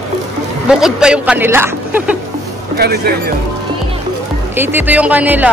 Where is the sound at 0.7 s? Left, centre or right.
Centre.